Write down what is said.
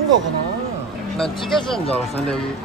거구나. 난 튀겨주는 줄 알았어. 근데 여기.